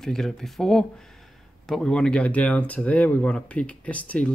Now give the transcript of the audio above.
Configured it before, but we want to go down to there. We want to pick ST.